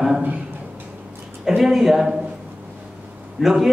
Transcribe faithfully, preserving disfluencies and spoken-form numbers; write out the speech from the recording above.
En realidad, lo que